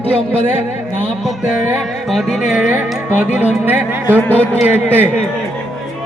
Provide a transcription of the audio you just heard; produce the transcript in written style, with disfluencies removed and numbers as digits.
9 47 17 11 98.